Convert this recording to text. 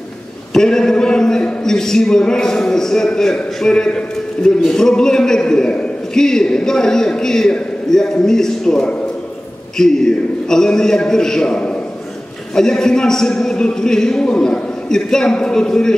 Перед вами і всі ви разом несете перед людьми. Проблеми де? В Києві, да, є Київ як місто Київ, але не як держава. А як фінанси будуть в регіонах, і там будуть вирішувати.